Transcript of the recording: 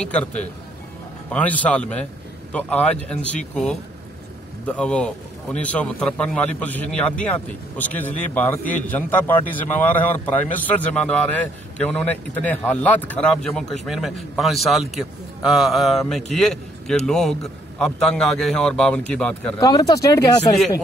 करते 5 साल में तो आज एनसी को वो 1953 वाली पोजीशन याद नहीं आती। उसके लिए भारतीय जनता पार्टी जिम्मेवार है और प्राइम मिनिस्टर जिम्मेवार है कि उन्होंने इतने हालात खराब जम्मू कश्मीर में 5 साल के में किए कि लोग अब तंग आ गए हैं और 52 की बात कर रहे हैं। कांग्रेस का स्टैंड क्या है सर?